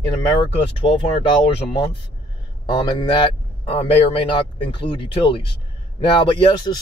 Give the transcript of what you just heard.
In America, it's $1,200 a month, and that may or may not include utilities. Now, but yes, this